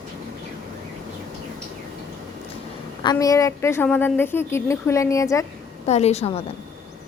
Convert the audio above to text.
আমি এর একটাই সমাধান দেখি, কিডনি খুলে নিয়ে যাক, তাহলেই সমাধান।